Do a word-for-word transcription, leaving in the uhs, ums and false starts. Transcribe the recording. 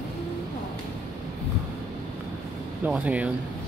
Ano kasi ngayon?